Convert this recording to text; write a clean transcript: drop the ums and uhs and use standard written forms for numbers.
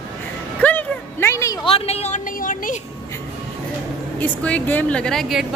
खुल गया। नहीं नहीं, और नहीं, और नहीं, और नहीं। इसको एक गेम लग रहा है, गेट।